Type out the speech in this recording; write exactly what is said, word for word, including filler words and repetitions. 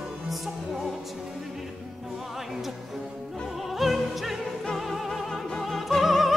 Supported mind, no engine.